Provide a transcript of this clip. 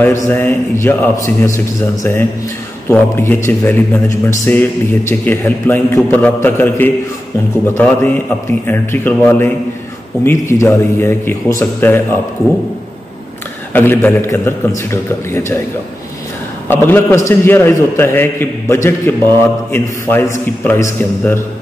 Buyers हैं या आप सीनियर सिटीजन्स हैं तो आप DHA valley management से DHA के हेल्पलाइन के ऊपर रब्ता करके उनको बता दें, अपनी एंट्री करवा लें। उम्मीद की जा रही है कि हो सकता है आपको अगले बैलेट के अंदर कंसिडर कर लिया जाएगा। अब अगला क्वेश्चन ये राइज होता है कि बजट के बाद इन फाइल्स की प्राइस के अंदर।